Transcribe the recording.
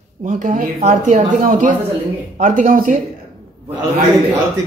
वहाँ क्या है? आरती, आरती कहाँ होती है? चलेंगे। आरती कहाँ होती है? आरती।